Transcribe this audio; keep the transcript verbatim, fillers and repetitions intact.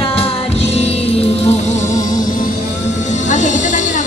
Dirimu. Okey, kita tanya.